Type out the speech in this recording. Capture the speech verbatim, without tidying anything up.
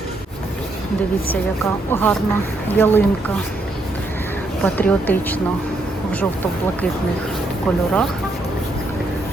Дивіться, яка гарна ялинка, патріотична в жовто-блакитних кольорах.